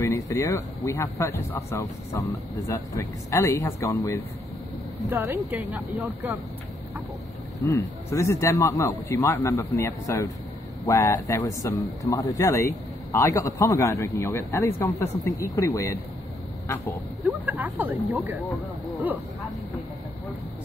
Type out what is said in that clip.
In each video, we have purchased ourselves some dessert drinks. Ellie has gone with drinking yogurt apple. So this is Denmark milk, which you might remember from the episode where there was some tomato jelly. I got the pomegranate drinking yogurt. Ellie's gone for something equally weird, apple. Who would put apple in yogurt? Ugh.